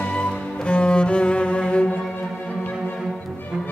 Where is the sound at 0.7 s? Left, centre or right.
Left.